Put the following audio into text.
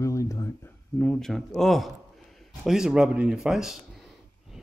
Really don't. No junk. Oh, here's a rub it in your face.